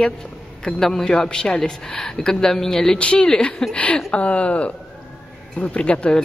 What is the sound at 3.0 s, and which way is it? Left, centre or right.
Speech, left.